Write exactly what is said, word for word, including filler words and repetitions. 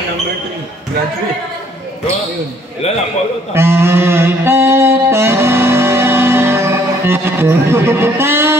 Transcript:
Number three. Graduate. Ayun. Wala na, follow na.